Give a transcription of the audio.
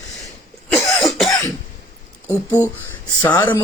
ఉప్పు సారము.